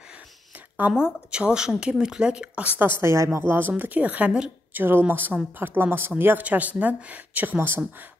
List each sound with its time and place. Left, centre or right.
0.9 s speech: centre
3.0 s a woman's voice: right